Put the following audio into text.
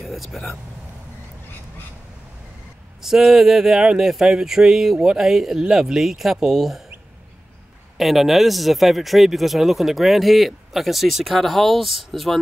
Yeah, that's better. So there they are in their favourite tree. What a lovely couple. And I know this is a favourite tree because when I look on the ground here, I can see cicada holes. There's one